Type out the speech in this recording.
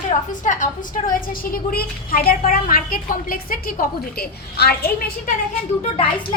অফিসটা রয়েছে শিলিগুড়ি হায়দারপাড়া মার্কেট কমপ্লেক্সের ঠিক অপোজিটে। আর এই মেশিনটা দেখেন, দুটো ডাইস।